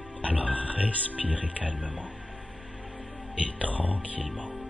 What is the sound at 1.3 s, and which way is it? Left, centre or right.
Speech, right.